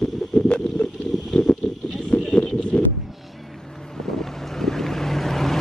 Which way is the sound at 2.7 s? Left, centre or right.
Centre.